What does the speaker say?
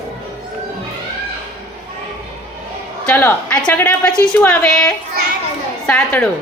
ચલો, આ છગડા પછી શું આવે? સાતડો.